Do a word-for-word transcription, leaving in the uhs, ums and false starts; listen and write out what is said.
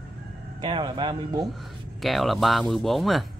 Cao là ba mươi bốn. Cao là ba mươi bốn ha.